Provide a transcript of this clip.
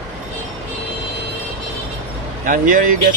And here you get